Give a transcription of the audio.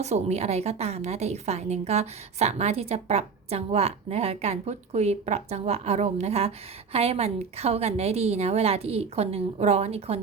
สูงมีอะไรก็ตามนะ แต่อีกฝ่ายหนึ่งก็สามารถที่จะปรับจังหวะนะคะการพูดคุยปรับจังหวะอารมณ์นะคะ ให้มันเข้ากันได้ดีนะ เวลาที่อีกคนหนึ่งร้อนอีกคน